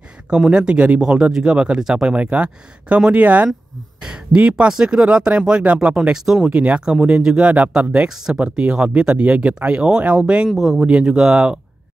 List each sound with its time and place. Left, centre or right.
0.3 s speech: centre
2.1 s speech: centre
6.4 s speech: centre